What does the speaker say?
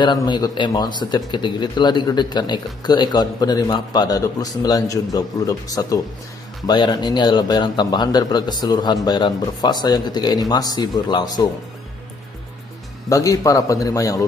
Bayaran mengikut amount setiap kategori telah dikreditkan ke akaun penerima pada 29 Jun 2021. Bayaran ini adalah bayaran tambahan daripada keseluruhan bayaran berfasa yang ketika ini masih berlangsung. Bagi para penerima yang